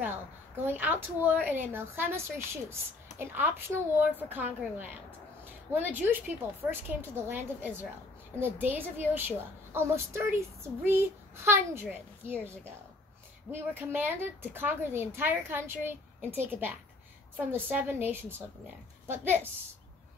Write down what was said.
Going out to war in a Milchemes Reshus, an optional war for conquering land. When the Jewish people first came to the land of Israel, in the days of Yoshua, almost 3,300 years ago, we were commanded to conquer the entire country and take it back from the seven nations living there. But this